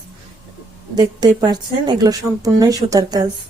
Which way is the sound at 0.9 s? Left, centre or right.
Centre.